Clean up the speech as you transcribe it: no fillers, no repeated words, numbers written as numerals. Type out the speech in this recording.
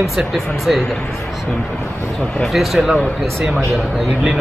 Set ಟಿಫನ್ಸೇ ಇರುತ್ತೆ. Taste ಎಲ್ಲ okay, same ಆಗಿರುತ್ತೆ. ಇಡ್ಲಿನೂ.